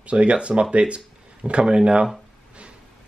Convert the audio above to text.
So you got some updates coming in now.